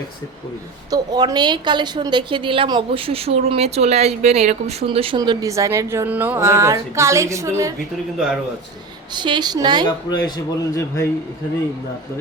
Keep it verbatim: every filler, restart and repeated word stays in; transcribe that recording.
Accept করি না। তো অনেক কালেকশন দেখিয়ে দিলাম, অবশ্যই শোরুমে চলে আসবেন এরকম সুন্দর সুন্দর ডিজাইনের জন্য। আর কালেকশনের ভিতরে কিন্তু আরো আছে, শেষ নাই। আপুরা এসে বলেন যে ভাই এখানেই না, আপনার।